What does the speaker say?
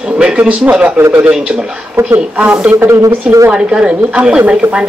Mereka ni semua adalah pelajar-pelajar yang cemerlang. Okey, daripada universiti luar negara ni, apa yang mereka pandang?